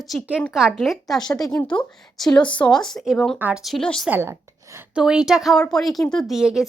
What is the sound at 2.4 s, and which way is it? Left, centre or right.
Speech, centre.